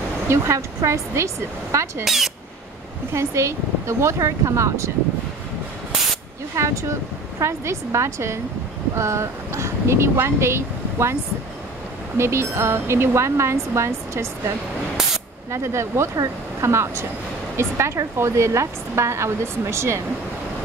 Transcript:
You have to press this button. You can see the water come out. You have to press this button maybe one day once, maybe 1 month once, just let the water come out. It's better for the lifespan of this machine.